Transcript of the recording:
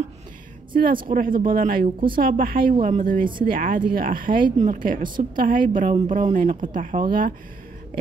Sidaas quruxda badan ayuu kusoo baxay. Waa madoweysadii caadiga ahayd. Markay cusub tahay brown brown ay noqotaa xoogaa.